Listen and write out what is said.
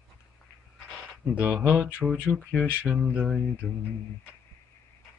Daha çocuk yaşındaydım.